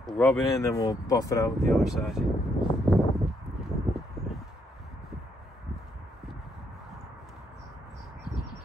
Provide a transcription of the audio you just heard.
We'll rub it in, then we'll buff it out with the other side.